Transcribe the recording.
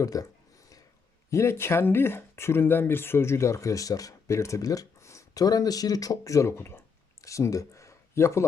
Yine kendi türünden bir sözcüğü de arkadaşlar belirtebilir. Törende şiiri çok güzel okudu. Şimdi yapılan